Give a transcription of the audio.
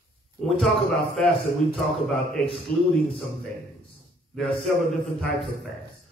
When we talk about fasting, we talk about excluding some things. There are several different types of fasts.